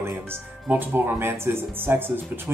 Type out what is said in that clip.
Aliens, multiple romances and sexes between